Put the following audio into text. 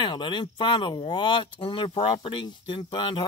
I didn't find a lot on their property. Didn't find